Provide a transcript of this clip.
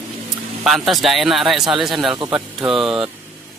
Pantes ndak enak rek, soalnya sandalku pedot.